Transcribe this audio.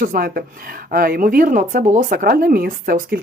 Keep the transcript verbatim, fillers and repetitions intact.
Знаєте, е, ймовірно, це було сакральне місце, оскільки.